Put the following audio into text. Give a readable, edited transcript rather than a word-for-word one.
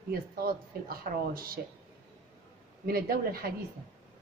بيصطاد في الأحراش من الدولة الحديثة.